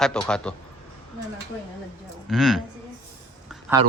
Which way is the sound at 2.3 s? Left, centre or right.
Centre.